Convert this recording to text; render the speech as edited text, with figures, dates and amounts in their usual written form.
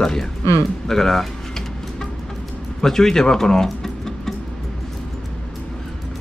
あるやん。うん。だから、まあ、注意点はこの。